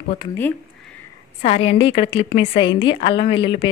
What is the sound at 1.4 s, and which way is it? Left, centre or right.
Speech, left.